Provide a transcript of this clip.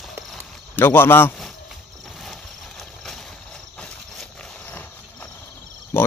Gập gọn vào. Bỏ.